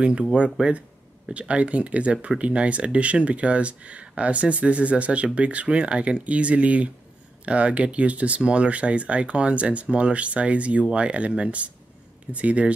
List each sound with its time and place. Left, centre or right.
0.0 s speech: centre